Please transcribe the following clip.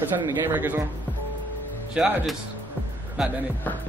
For turning the game records on? Should I have just not done it?